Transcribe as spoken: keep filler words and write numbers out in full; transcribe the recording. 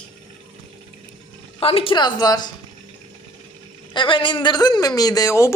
Hani kirazlar? Hemen indirdin mi mideyi? O.